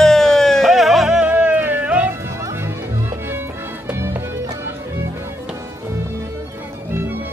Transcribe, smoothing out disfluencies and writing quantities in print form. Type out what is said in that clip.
Hey, hop!